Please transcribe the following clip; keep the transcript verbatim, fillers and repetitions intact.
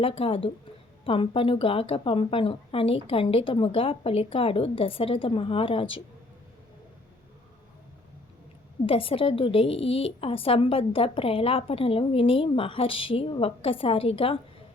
కాదు. పంపనుగాక పంపను అని ఖండితముగా పలికాడు దశరథ మహారాజు. దశరథుడి ఈ అసంబద్ధ ప్రలాపనలు విని మహర్షి ఒక్కసారిగా.